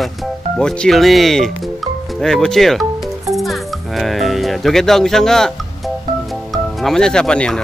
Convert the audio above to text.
Bocil nih. Bocil. Ya, joget dong bisa nggak? Namanya siapa nih?